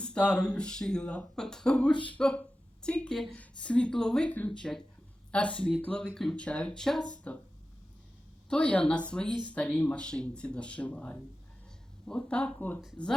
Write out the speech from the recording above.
Старою шила, тому що тільки світло виключать, а світло виключають часто, то я на своїй старій машинці дошиваю. Отак от.